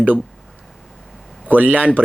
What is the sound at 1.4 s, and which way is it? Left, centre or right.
Speech, right.